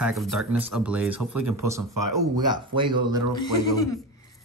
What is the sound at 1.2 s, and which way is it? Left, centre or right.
Speech, right.